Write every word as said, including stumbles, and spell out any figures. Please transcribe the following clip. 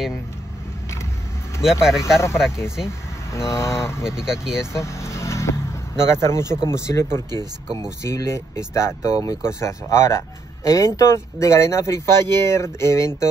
Voy a apagar el carro para que, sí, no me pica aquí esto. No gastar mucho combustible porque el combustible está todo muy costoso. Ahora, eventos de Garena Free Fire, eventos.